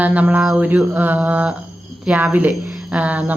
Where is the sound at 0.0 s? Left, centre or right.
Right.